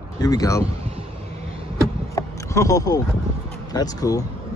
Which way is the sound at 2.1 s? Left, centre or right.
Centre.